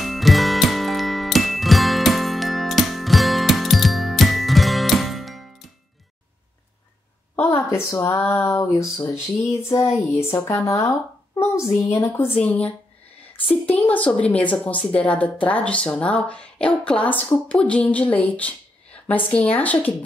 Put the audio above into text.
Olá pessoal, eu sou a Giza e esse é o canal Mãozinha na Cozinha. Se tem uma sobremesa considerada tradicional, é o clássico pudim de leite. Mas quem acha que